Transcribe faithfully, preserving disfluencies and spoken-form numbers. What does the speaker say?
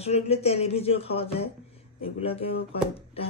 আসলে এগুলো তেলে ভেজেও খাওয়া যায়, এগুলাকেও কয়েকটা।